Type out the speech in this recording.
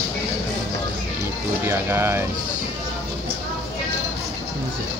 Itu dia guys.